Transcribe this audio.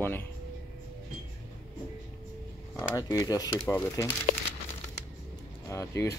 Alright, we just strip off the thing. Use.